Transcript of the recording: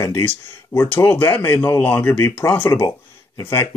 Attendees, we're told that may no longer be profitable. In fact,